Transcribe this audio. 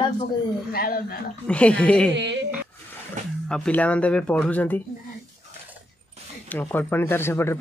ଆଉ ପିଲାମାନେ ତ ଏବେ ପଢ଼ୁଛନ୍ତି। କଳ୍ପନୀ ତାର ସେପଟରେ।